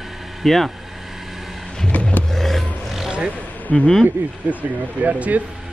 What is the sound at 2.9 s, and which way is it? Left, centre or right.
Vehicle, centre.